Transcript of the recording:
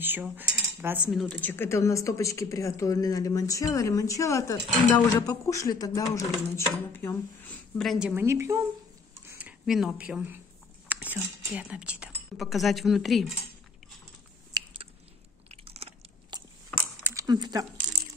Еще 20 минуточек. Это у нас стопочки приготовлены на лимончелло. Лимончелло это когда уже покушали, тогда уже лимончелло пьем. Бренди мы не пьем, вино пьем. Все, приятного аппетита. Показать внутри. Вот это.